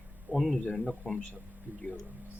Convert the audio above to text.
Onun üzerinde konuşalım videolarımız.